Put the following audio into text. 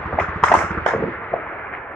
(no speech)